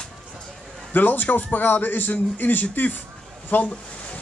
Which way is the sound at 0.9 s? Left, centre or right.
Left.